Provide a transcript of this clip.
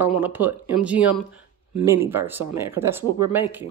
I want to put MGM Miniverse on there because that's what we're making.